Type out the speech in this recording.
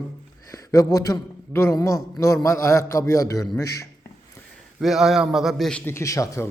Ve botun durumu normal ayakkabıya dönmüş. Ve ayağıma da 5 dikiş atıldı.